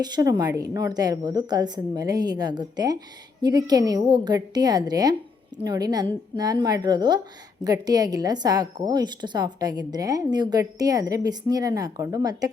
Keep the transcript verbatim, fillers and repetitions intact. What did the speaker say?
ಶುರು ಮಾಡಿ. ನೋಡ್ತಾ ಇರ್ಬೋದು, ಕಲಸಿದ ಮೇಲೆ ಹೀಗಾಗುತ್ತೆ. ಇದಕ್ಕೆ ನೀವು ಗಟ್ಟಿ ಆದರೆ ನೋಡಿ, ನಾನು ನಾನು ಮಾಡಿರೋದು ಗಟ್ಟಿಯಾಗಿಲ್ಲ, ಸಾಕು ಇಷ್ಟು ಸಾಫ್ಟಾಗಿದ್ದರೆ. ನೀವು ಗಟ್ಟಿ ಆದರೆ ಬಿಸಿನೀರನ್ನು ಹಾಕ್ಕೊಂಡು ಮತ್ತೆ.